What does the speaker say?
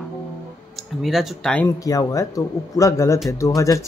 मेरा जो टाइम किया हुआ है तो वो पूरा गलत है। 2000।